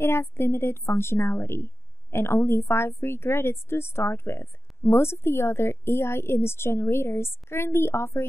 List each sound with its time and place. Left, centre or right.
0.0 s a woman's voice: left